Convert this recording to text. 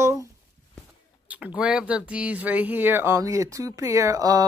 I grabbed up these right here. You get two pair of